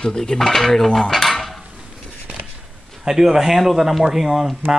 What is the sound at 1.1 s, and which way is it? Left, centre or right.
Dishes, centre.